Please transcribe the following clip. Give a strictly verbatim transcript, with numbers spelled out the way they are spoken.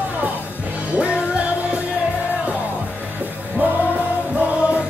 We rebel, yeah. More, more.